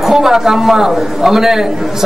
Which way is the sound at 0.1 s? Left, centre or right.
Centre.